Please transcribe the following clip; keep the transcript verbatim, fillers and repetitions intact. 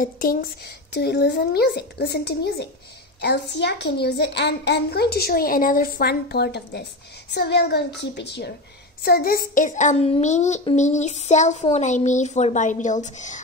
Things to listen music, listen to music. Elsia can use it, and I'm going to show you another fun part of this. So we're going to keep it here. So this is a mini, mini cell phone I made for Barbie dolls.